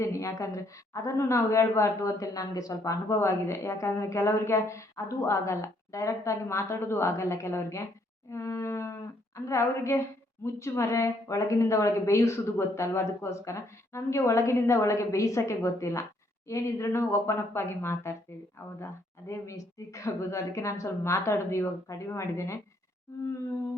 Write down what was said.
ಯಾಕಂದರೆ ಅದನ್ನು ನಾವು ಹೇಳಬಾರ್ದು ಅಂತೇಳಿ ನನಗೆ ಸ್ವಲ್ಪ ಅನುಭವ ಆಗಿದೆ. ಯಾಕಂದರೆ ಕೆಲವರಿಗೆ ಅದು ಆಗಲ್ಲ, ಡೈರೆಕ್ಟಾಗಿ ಮಾತಾಡೋದು ಆಗಲ್ಲ ಕೆಲವರಿಗೆ. ಅಂದರೆ ಅವರಿಗೆ ಮುಚ್ಚುಮರೆ ಒಳಗಿನಿಂದ ಒಳಗೆ ಬೇಯಿಸೋದು ಗೊತ್ತಲ್ವ, ಅದಕ್ಕೋಸ್ಕರ ನಮಗೆ ಒಳಗಿನಿಂದ ಒಳಗೆ ಬೇಯಿಸೋಕ್ಕೆ ಗೊತ್ತಿಲ್ಲ. ಏನಿದ್ರೂ ಓಪನ್ ಅಪ್ಪಾಗಿ ಮಾತಾಡ್ತೀವಿ, ಹೌದಾ? ಅದೇ ಮಿಸ್ಟೇಕ್ ಆಗೋದು. ಅದಕ್ಕೆ ನಾನು ಸ್ವಲ್ಪ ಮಾತಾಡೋದು ಇವಾಗ ಕಡಿಮೆ ಮಾಡಿದ್ದೇನೆ.